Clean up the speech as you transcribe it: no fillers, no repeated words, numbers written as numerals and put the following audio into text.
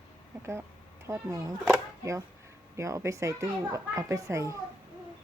แล้วก็ทอดหมู เดี๋ยวเอาไปใส่ตู้ เอาไปใส่